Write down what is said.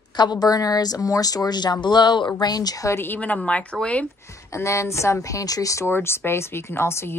Couple burners, more storage down below, a range hood, even a microwave, and then some pantry storage space, but you can also use